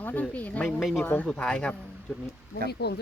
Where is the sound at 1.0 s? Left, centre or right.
Left.